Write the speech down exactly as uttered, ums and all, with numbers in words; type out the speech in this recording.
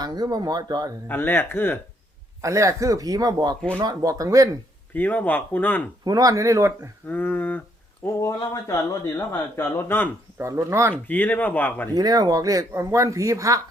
คือมาหมอเจาะ อันแรกคือ อันแรกคือผีมาบอกผู้นอนบอกกลางเว้น ผีมาบอกผู้นอน ผู้นอนอยู่ในรถ อืมโอ้โอ้เรามาจอดรถนี่เรามาจอดรถนอน จอดรถนอน ผีเลยมาบอกบัดนี้ ผีเลยมาบอกเลขวันผีพระ